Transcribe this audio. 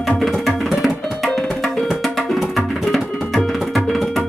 (no speech)